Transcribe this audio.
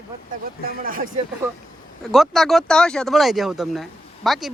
ગોતતા ગોતતા હમણાં આવશે તો. ગોતતા ગોતતા આવશે તો બોલાવી દેવું તમને. બાકી.